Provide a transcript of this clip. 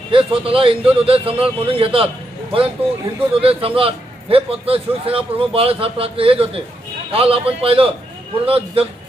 हे स्वतःला हिंदू हृदय सम्राट म्हणून घेतात, परंतु हिंदू हृदय सम्राट हे फक्त शिवसेना प्रमुख बाळासाहेब ठाकरे हेच होते. काल आपण पाहिलं, पूर्ण जग.